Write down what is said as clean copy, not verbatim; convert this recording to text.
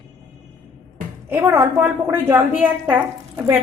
এবার অল্প অল্প করে জল দিয়ে একটা।